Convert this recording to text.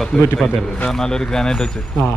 110. നല്ലൊരു ഗ്രാനൈറ്റ് വെച്ച്.